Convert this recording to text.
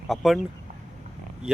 आपण.